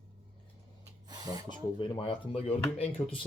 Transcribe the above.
Bak bu benim hayatımda gördüğüm en kötü.